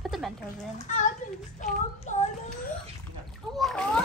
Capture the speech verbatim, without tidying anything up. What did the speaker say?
Put the Mentos in.